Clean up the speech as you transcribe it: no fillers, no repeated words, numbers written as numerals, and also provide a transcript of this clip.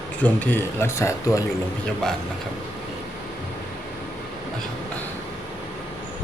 ช่วงที่รักษาตัวอยู่โรงพยาบาลนะครับ นะครับ